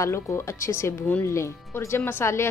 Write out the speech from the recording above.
को अच्छे से भून लें और जब मसाले।